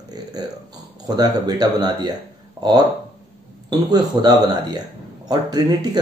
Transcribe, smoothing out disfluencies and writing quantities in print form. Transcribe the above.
खुदा का बेटा बना दिया और उनको एक खुदा बना दिया और ट्रिनिटी का।